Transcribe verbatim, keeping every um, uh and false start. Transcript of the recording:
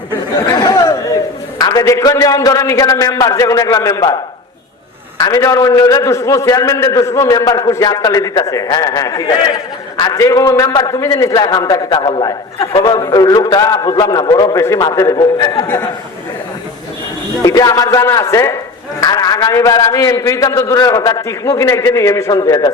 আপনি দেখবেন যেমন ধরেন এখানে মেম্বার, যে কোনো একটা মেম্বার, আমি যখন অন্যরা দুশ্মন, চেয়ারম্যানদের দুশ্মন, মেম্বার খুশি হাততালি দিতেছে, হ্যাঁ হ্যাঁ ঠিক আছে। আর যে কোনো মেম্বার তুমি যে নিচলা খামটা কিতা করলাই, লোকটা বুঝলাম না, বড় বেশি মাথে দেবো, এটা আমার জানা আছে। আর আগামীবার আমি এমপি হইতাম তো দূরের কথা, ঠিকমো কিনা এটা নিয়ে আমি সন্দেহ।